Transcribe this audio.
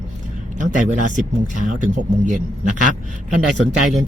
ตั้งแต่เวลา 10 โมงเช้าถึง 6 โมงเย็นนะครับ ท่านใดสนใจเรียน